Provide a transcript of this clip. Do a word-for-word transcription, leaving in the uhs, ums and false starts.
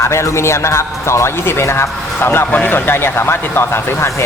เป็นอลูมิเนียมนะครับ สองร้อยยี่สิบ เองนะครับสำหรับคนที่สนใจเนี่ยสามารถติดต่อสั่งซื้อผ่านเพจ